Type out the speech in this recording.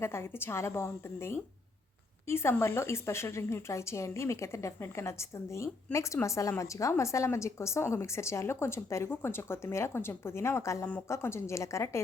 తాగితే చాలా బాగుంటుంది. ఈ సమ్మర్లో ఈ స్పెషల్ డ్రింక్ని ట్రై చేయండి, మీకైతే డెఫినెట్గా నచ్చుతుంది. నెక్స్ట్ మసాలా మజ్జిగ. మసాలా మజ్జిగ కోసం ఒక మిక్సర్ జార్లో కొంచెం పెరుగు, కొంచెం కొత్తిమీర, కొంచెం పుదీనా, ఒక అల్లం ముక్క, కొంచెం జీలకర్ర,